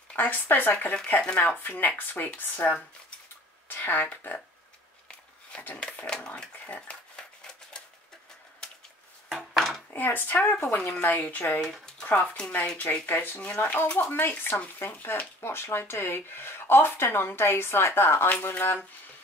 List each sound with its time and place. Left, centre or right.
0.1 s speech: left
5.8 s speech: centre
6.1 s a sound: centre
9.9 s speech: left
13.4 s speech: left